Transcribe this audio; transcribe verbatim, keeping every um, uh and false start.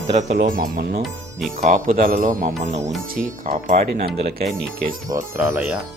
భద్రతలో మమ్మల్ని, నీ కాపుదలలో మమ్మల్ని ఉంచి కాపాడినందులకై నీకే స్తోత్రాలయ్యా.